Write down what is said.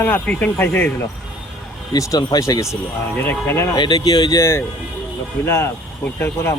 না, পিছন ফাইসে গেছিল। পিস্টন ফাইসে গেছিল। যেটা খেলে না, এটা কি ওই যে খুলা পরিষ্কার করা।